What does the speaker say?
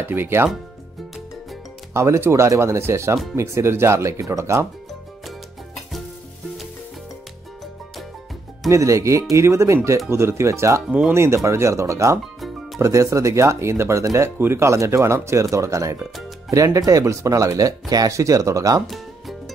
മാറ്റി വെക്കാം. അവല് ചൂടാറി വന്നതിന് ശേഷം മിക്സിയിൽ ഒരു ജാറിലേക്ക് ഇട്ട് കൊടുക്കാം. ഇനി ഇതിലേക്ക് 20 മിനിറ്റ് കുതിർത്തി വെച്ച 3 ഈന്തപ്പഴം ചേർത്ത് കൊടുക്കാം. പ്രത്യേകം ശ്രദ്ധിക്കുക, ഈന്തപ്പഴത്തിന്റെ കുരു കളഞ്ഞിട്ട് വേണം ചേർത്ത് കൊടുക്കാനായിട്ട്. 2 ടേബിൾ സ്പൂൺ അളവിൽ കാഷ്യൂ ചേർത്ത് കൊടുക്കാം.